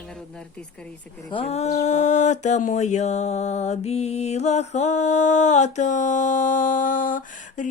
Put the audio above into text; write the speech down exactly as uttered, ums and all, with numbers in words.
Народна артистка Раїса Кириченко. Хата моя, біла хата.